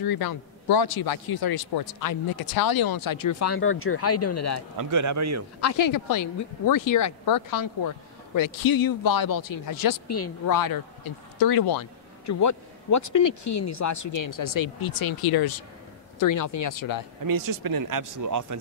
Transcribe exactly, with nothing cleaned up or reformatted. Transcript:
Rebound brought to you by Q thirty Sports. I'm Nick Italia alongside Drew Feinberg. Drew, how are you doing today? I'm good. How about you? I can't complain. We, we're here at Burke Concours, where the Q U volleyball team has just beaten Rider in three to one. Drew, what, what's been the key in these last two games as they beat Saint Peter's three nothing yesterday? I mean, it's just been an absolute offensive